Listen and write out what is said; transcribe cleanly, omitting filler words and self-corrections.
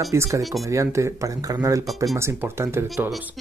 Pizca de comediante para encarnar el papel más importante de todos.